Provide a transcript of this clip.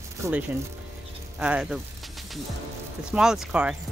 Collision. The smallest car.